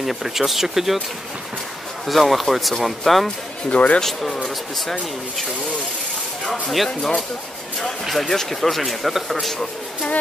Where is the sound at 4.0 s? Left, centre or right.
Centre.